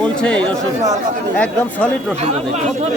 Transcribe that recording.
বলছে এই রসুন একদম সলিড রসুন তো দেখছি।